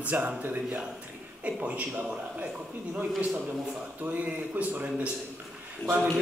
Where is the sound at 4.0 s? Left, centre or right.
Right.